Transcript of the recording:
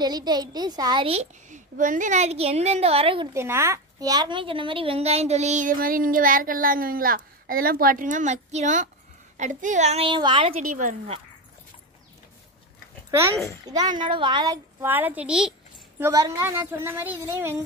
Delete ஆகிட்டு, sorry. இப்போ வந்து நான் இதுக்கு எந்தெந்த உரம் கொடுத்தேன்னா, யாருக்குமே சொன்ன மாதிரி வெங்காயம் தொலி, இது மாதிரி நீங்கள் வேர்க்கடலாம் வாங்குவீங்களா, அதெல்லாம் போட்டுருங்க, மக்கிரும். அடுத்து வாங்க என் வாழை செடியை பாருங்க ஃப்ரெண்ட்ஸ். இதான் என்னோடய வாழை செடி. இங்கே பாருங்க, நான் சொன்ன மாதிரி இதுலேயும் வெங்காயம்.